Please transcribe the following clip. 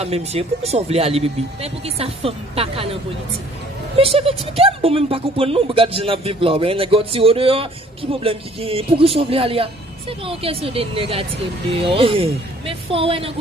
Menm cheri, poukisa w vle ale, bebe? Men poukisa fanm pa ka nan politik? Men cheri, eksplike m. Bon, men m pa konprann non, gad jan n ap viv la, ben nèg yo tire w deyò, ki pwoblèm ki genyen? Poukisa w vle ale a? Se pa yon kesyon de nèg a tire m deyò a. Men fò w wè nan.